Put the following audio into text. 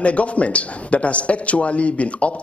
And a government that has actually been up.